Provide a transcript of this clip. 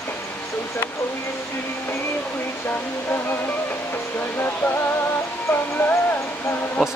受伤后也许你会长大，算了吧，放了他。